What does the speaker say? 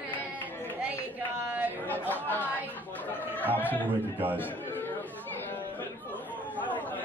There you go. All right. Absolutely wicked, guys.